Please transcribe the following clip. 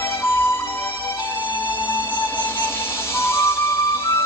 (no speech)